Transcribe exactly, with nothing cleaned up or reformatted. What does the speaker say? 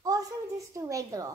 Or should we just do regular?